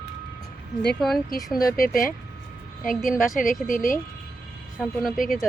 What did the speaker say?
দেখুন কি সুন্দর পেঁপে, একদিন বাসায় রেখে দিলেই সম্পূর্ণ পেকে যাবে।